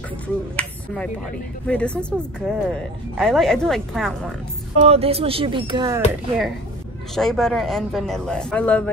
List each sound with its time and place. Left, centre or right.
0.6 s speech: centre
4.7 s speech: right
7.2 s speech: centre